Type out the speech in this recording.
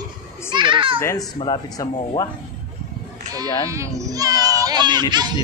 Sea Residence, malapit sa MOA. So yan, yung mga amenities.